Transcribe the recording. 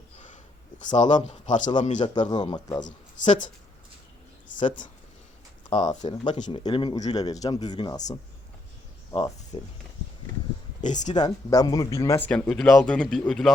Sağlam parçalanmayacaklardan almak lazım. Set. Set. Aferin. Bakın şimdi elimin ucuyla vereceğim. Düzgün alsın. Aferin. Eskiden ben bunu bilmezken ödül aldığını bir ödül.